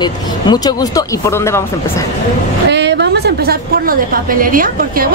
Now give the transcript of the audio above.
Mucho gusto. ¿Y por dónde vamos a empezar? Vamos a empezar por lo de papelería, porque